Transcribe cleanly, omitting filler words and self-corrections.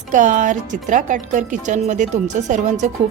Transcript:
नमस्कार, चित्रा काटकर किचनमध्ये तुमचं सर्वांचं खूप.